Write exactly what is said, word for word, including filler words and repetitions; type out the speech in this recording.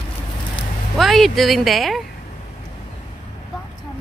What are you doing there?